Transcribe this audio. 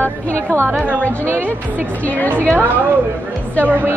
Pina colada originated 60 years ago. So we're waiting.